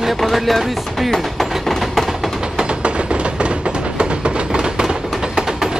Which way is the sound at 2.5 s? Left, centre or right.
Right.